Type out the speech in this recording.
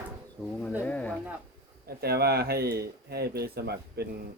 สูงอะ เริ่ม เลย กวนแล้ว แต่ว่าให้ไปสมัครเป็น